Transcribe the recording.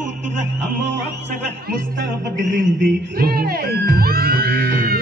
కూతుర అమ్మో అప్సర ముస్తాబదిరింది.